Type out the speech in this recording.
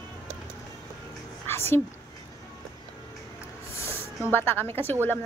Asim. Nung bata kami kasi ulam.